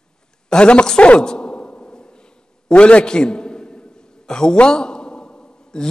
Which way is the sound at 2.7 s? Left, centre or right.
Left.